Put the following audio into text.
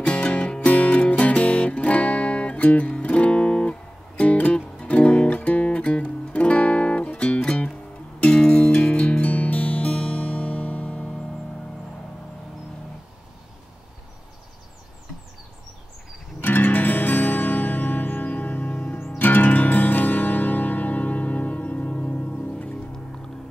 (no speech)